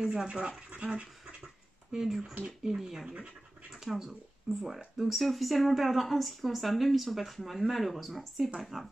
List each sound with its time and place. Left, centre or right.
0.0 s speech: centre
1.9 s speech: centre